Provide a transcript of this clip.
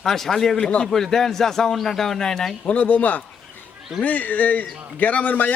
আর শালি এগুলি কি পরে দেন, চাচা অন্যটাও নাই নাই। শোনো বৌমা, তুমি এই গ্রামের মাইয়া।